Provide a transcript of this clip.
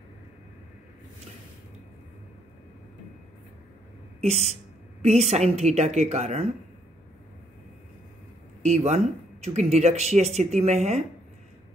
इस P sine theta के कारण E1 चूंकि निरक्षीय स्थिति में है।